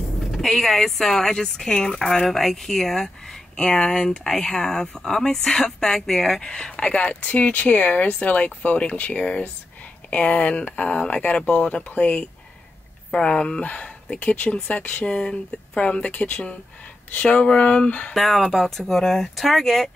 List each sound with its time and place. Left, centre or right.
0.3 s speech: centre
6.5 s speech: centre
13.1 s speech: centre
15.1 s speech: centre
18.1 s speech: centre